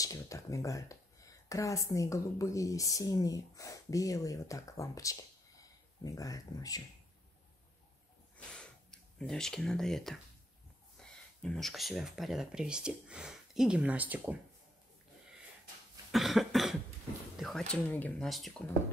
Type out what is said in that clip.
Вот так мигают. Красные, голубые, синие, белые. Вот так лампочки мигают ночью. Девочки, надо это немножко себя в порядок привести. И гимнастику. Дыхательную гимнастику надо.